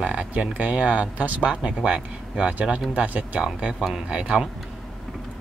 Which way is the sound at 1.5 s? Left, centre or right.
Centre.